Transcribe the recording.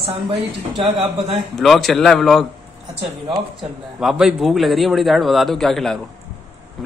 हसन भाई ठीक ठाक, आप बताएं। ब्लॉग चल रहा है, ब्लॉग। अच्छा व्लॉग चल रहा है। वाह भाई भूख लग रही है बड़ी, दाढ़ बता दो क्या खिला रहे हो।